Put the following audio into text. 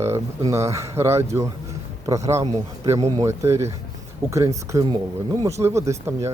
На радіо програму в прямому етері українською мовою. Ну, можливо, десь там я.